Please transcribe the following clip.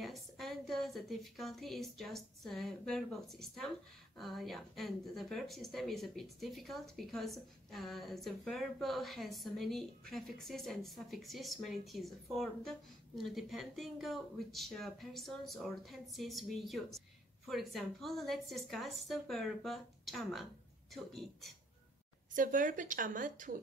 Yes, and the difficulty is just the verbal system. And the verb system is a bit difficult because the verb has many prefixes and suffixes when it is formed, depending which persons or tenses we use. For example, let's discuss the verb ჭამა, to eat. The verb ჭამა, to